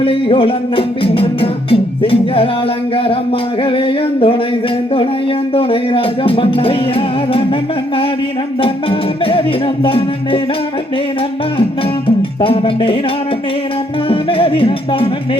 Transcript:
குலன் நம்பி மன்னா சிங்கர் அலங்கரமாகவே என் துணை செந்துணை என் துணை ராஜம் மன்னா. தினம் தன்னானே தினம் தானே நானே நன்னா தானே நானே நன்னானே தினம் தானே.